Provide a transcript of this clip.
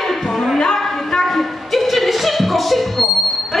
No jakie takie? Dziewczyny, szybko, szybko!